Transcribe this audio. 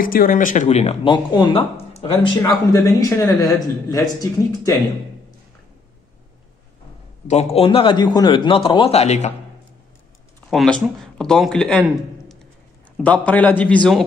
Théorème اش كتقول لنا؟ Donc on a غنمشي معكم دابا نيشان أنا لهاد التكنيك الثانية. Donc on a غادي يكونوا عندنا 3 تاع les cas. On a شنو؟ Donc الآن d'après la division.